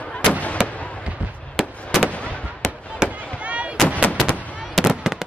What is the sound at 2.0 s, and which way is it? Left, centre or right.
Fireworks, left.